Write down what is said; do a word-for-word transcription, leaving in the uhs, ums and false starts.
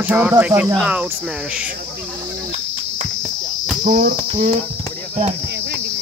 Shot लेकिन out smash. Score eight ten.